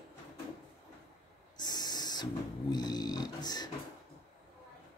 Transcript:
Sweet.